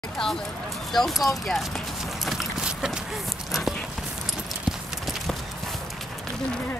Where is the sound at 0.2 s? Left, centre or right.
Centre.